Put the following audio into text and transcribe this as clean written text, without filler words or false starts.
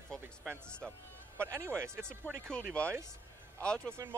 For the expensive stuff. But anyways, it's a pretty cool device. Ultrathin.